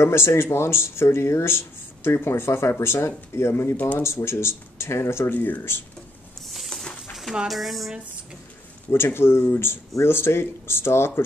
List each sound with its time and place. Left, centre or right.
0.0 s speech: left
6.5 s a sound: centre
7.4 s speech: centre
8.9 s speech: left